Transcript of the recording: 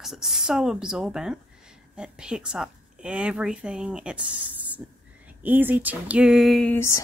Because it's so absorbent, it picks up everything. It's easy to use.